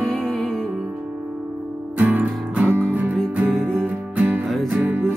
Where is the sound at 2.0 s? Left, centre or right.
Right.